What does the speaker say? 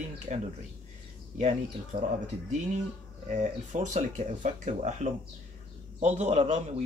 Think and dream، يعني القراءة بتديني الفرصة لكي أفكر وأحلم. Although على الرغم. We.